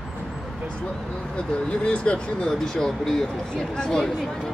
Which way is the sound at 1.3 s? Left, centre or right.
Left.